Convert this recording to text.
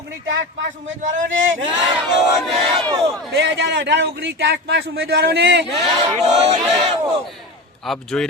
19 TAT pass ઉમેદવારોને, 2018-19 TAT pass ઉમેદવારોને. આપ જોઈ.